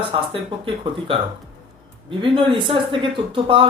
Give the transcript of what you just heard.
স্বাস্থ্যের পক্ষে ক্ষতিকারক। বিভিন্ন রিসার্চ থেকে তথ্য পাওয়া।